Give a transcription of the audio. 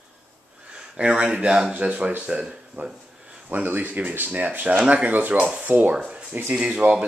I'm going to run you down because that's what I said, but I wanted to at least give you a snapshot. I'm not going to go through all four. You can see these have all been